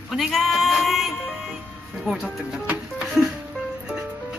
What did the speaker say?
お願い。すごい撮ってるな。